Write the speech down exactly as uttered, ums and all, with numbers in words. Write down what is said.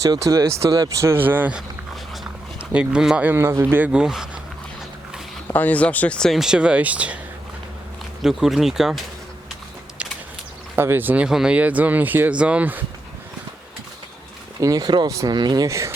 O tyle jest to lepsze, że jakby mają na wybiegu, a nie zawsze chce im się wejść do kurnika. A wiecie, niech one jedzą, niech jedzą i niech rosną, i niech